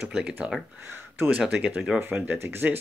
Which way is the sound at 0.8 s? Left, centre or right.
Right.